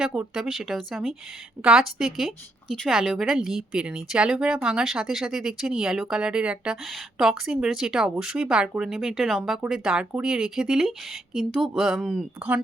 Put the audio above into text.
করতে হবে সেটা হচ্ছে আমি গাছ থেকে কিছু aloe vera leaf পেরে নিচ্ছি। অ্যালোভেরা ভাঙার সাথে সাথে দেখছেন ইয়েলো কালারের একটা টক্সিন বেরোচ্ছে, এটা অবশ্যই বার করে নেবেন। এটা লম্বা করে দাঁড় করিয়ে রেখে দিলেই কিন্তু ঘন্টা।